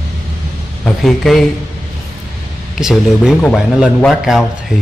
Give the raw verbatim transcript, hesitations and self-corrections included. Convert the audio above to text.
Và khi cái cái sự lười biếng của bạn nó lên quá cao thì.